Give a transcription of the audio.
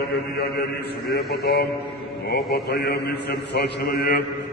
Деяния рис лепота, но потаенный сердца человек.